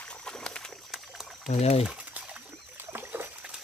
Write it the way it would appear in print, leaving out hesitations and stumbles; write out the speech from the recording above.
Trời ơi.